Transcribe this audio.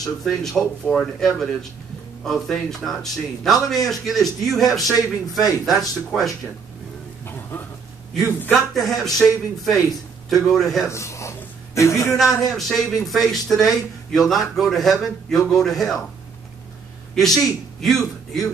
Of things hoped for and evidence of things not seen. Now let me ask you this. Do you have saving faith? That's the question. You've got to have saving faith to go to heaven. If you do not have saving faith today, you'll not go to heaven, you'll go to hell. You see,